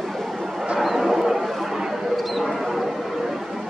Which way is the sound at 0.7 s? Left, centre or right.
Centre.